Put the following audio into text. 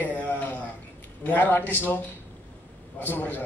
ಯಾರು ಆರ್ಟಿಸ್ಟು? ಹೊಸಬ್ರು.